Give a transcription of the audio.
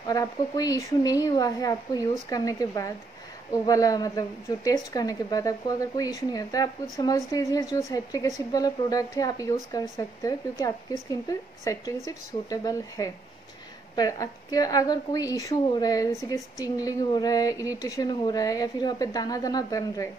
और आपको कोई इशू नहीं हुआ है आपको यूज़ करने के बाद, वो वाला मतलब जो टेस्ट करने के बाद आपको अगर कोई इशू नहीं होता, आपको समझ लीजिए जो साइट्रिक एसिड वाला प्रोडक्ट है आप यूज़ कर सकते हो, क्योंकि आपकी स्किन पर citric acid suitable है। पर आपके अगर कोई इशू हो रहा है, जैसे कि स्टिंगलिंग हो रहा है, इरिटेशन हो रहा है, या फिर वहाँ पे दाना दाना बन रहा है,